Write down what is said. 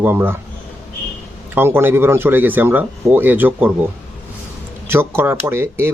আমরা অঙ্কনের বিবরণ চলে গেছে, আমরা ও এ যোগ করব। যোগ করার পরে এ।